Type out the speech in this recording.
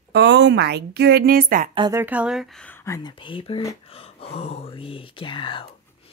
Oh my goodness, that other color on the paper. Holy cow.